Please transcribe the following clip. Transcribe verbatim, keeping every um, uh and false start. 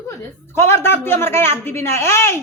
খবরদার, তুই আমার গায়ে হাত দিবি না। এই।